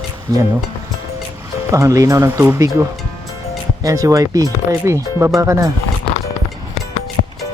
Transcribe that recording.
Yan oh. Ang linaw ng tubig oh. Ayan si YP. YP, baba ka na.